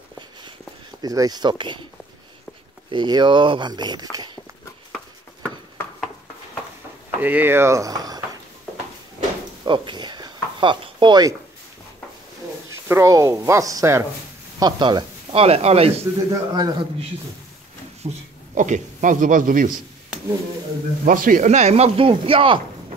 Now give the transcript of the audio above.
Das ist okay. Ja, mein Baby. Ja. Okay. Hat Heu, Stroh, Wasser, hat alle. Alle ist. Einer hat geschissen. Okay, machst du, was du willst. Was will? Nein, machst du? Ja!